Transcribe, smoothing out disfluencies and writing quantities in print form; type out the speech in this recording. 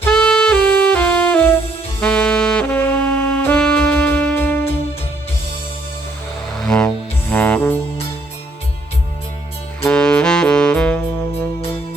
(no speech)